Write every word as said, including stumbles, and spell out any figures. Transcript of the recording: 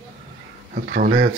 Отправляется.